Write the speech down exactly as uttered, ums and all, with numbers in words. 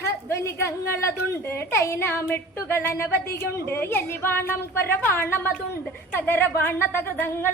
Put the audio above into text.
ധ്വനികങ്ങളതുണ്ട്, ഡൈനാമിട്ടുകൾ അനവധിയുണ്ട്, എലിവാണം കൊരവാണം അതുണ്ട്, തകരവാണ തകൃതങ്ങൾ.